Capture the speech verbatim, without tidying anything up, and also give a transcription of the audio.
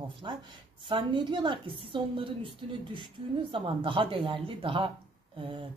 Oflar. Zannediyorlar ki siz onların üstüne düştüğünüz zaman daha değerli, daha e,